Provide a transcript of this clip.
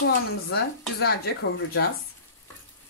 Soğanımızı güzelce kavuracağız.